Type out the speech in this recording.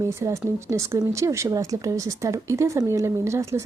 మేషరాశి నుంచి నిష్క్రమించి వృషభ రాశిలో ప్రవేశిస్తాడు. ఇదే సమయంలో మీనరాశిలో